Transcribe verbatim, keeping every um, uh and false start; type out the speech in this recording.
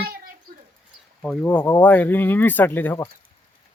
हो हो का, वायर निसटले ते हो का.